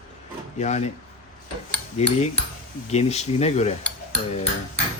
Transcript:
Yani deliğin genişliğine göre.